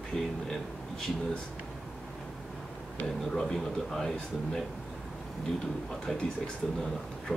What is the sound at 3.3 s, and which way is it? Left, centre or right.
Speech, centre.